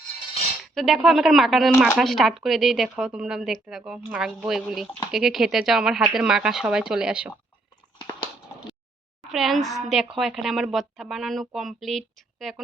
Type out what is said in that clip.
তো দেখো, আমি এখন মাখা মাখা স্টার্ট করে দিই। দেখো, তোমরা দেখতে থাকো, মাখবো এগুলি। কে কে খেতে চাও আমার হাতের মাখা, সবাই চলে আসো। ফ্রেন্ডস, দেখো, এখানে আমার ভর্তা বানানো কমপ্লিট। তো এখন।